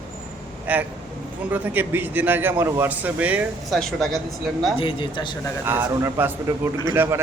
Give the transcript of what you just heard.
15 থেকে 20 দিন আগে আমার হোয়াটসঅ্যাপে 400 টাকা দিয়েছিলেন না? জি জি, 400 টাকা। আর ওনার পাসপোর্টে ফটোকপিটা।